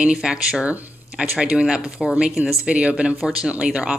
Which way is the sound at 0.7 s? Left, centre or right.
Right.